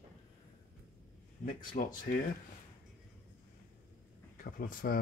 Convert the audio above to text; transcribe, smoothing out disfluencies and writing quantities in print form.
Nick slots here. A couple of